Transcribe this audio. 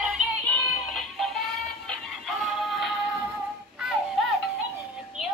I love singing with you.